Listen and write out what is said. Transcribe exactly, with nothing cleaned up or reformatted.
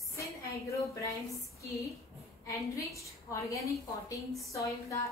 सिन agro brands की enriched organic potting soil का।